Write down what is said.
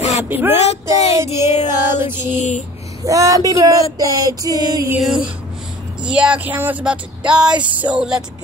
Happy birthday, dear Oluchi. Happy birthday to you. Yeah, camera's about to die, so let's go.